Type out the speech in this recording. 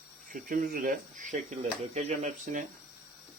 Sütümüzü de şu şekilde dökeceğim hepsini.